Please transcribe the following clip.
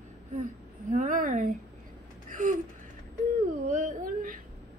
Hi.